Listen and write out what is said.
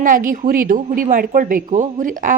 ಚೆನ್ನಾಗಿ ಹುರಿದು ಹುಡಿ ಮಾಡಿಕೊಳ್ಬೇಕು. ಆ.